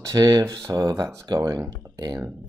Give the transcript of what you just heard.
So that's going in.